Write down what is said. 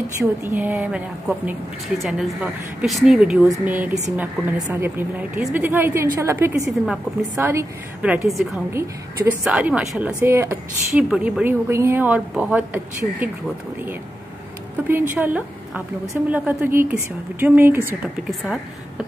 अच्छी होती हैं। मैंने आपको अपने पिछले चैनल, पिछली वीडियोस में किसी में आपको मैंने सारी अपनी वैरायटीज़ भी दिखाई थी। इंशाल्लाह फिर किसी दिन मैं आपको अपनी सारी वैरायटीज़ दिखाऊंगी, जो कि सारी माशाल्लाह से अच्छी बड़ी बड़ी हो गई हैं और बहुत अच्छी उनकी ग्रोथ हो रही है। तो फिर इंशाल्लाह आप लोगों से मुलाकात होगी किसी और वीडियो में किसी और टॉपिक के साथ।